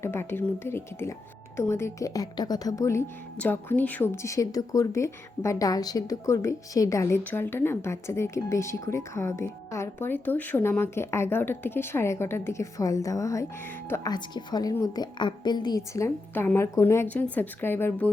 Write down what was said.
একটা বাটির মধ্যে রেখে দিলাম। তোমাদেরকে একটা কথা বলি, যখনই সবজি সেদ্ধ করবে বা ডাল সেদ্ধ করবে, সেই ডালের জলটা না বাচ্চাদেরকে বেশি করে খাওয়াবে। তারপরে তো সোনামাকে 11টা থেকে 11:30টার দিকে ফল দেওয়া হয়। তো আজকে ফলের মধ্যে আপেল দিয়েছিলাম। তো আমার কোনো একজন সাবস্ক্রাইবার।